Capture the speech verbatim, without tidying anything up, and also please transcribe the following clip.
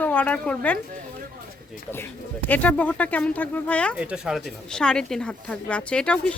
Order করবেন। এটা বহরটা কেমন থাকবে ভাইয়া? এটা সাড়ে তিন হাত। সাড়ে তিন হাত থাকবে। আচ্ছা, এটাও কি?